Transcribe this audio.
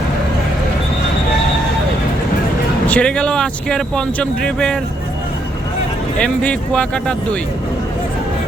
ছেড়ে গেল আজকের পঞ্চম ট্রিপের এমভি কুয়াকাটা 2।